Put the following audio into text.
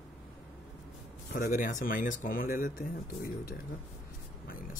और अगर यहाँ से माइनस कॉमन ले लेते हैं तो ये हो जाएगा माइनस।